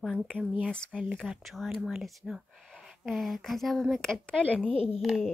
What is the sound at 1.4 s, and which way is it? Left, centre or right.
A woman's voice, centre.